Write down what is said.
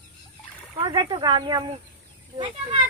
ও যাইতো গা, আমি আমু।